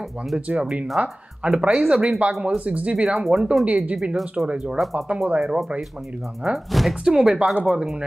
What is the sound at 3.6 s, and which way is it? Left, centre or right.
Speech, right.